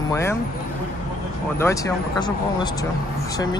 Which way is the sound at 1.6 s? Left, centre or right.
Centre.